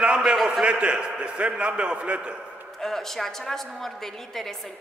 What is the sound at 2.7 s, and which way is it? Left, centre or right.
A woman's voice, centre.